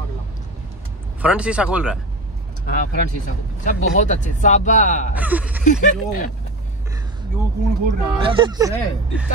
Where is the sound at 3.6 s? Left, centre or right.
Left.